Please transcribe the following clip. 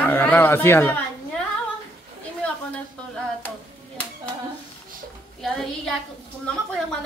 Agarraba así a la... Me bañaba y me iba a poner la tortilla. Y de ahí ya no me podían mandar.